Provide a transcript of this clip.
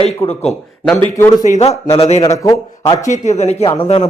கை கொடுக்கும். நம்பிக்கையோடு செய்தா நல்லதே நடக்கும். அட்சய தீர்த்தனைக்கு அன்னதானம்.